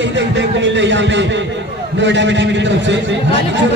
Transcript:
देखने को मिल रही है यहाँ पे नोएडा की टीम की तरफ से।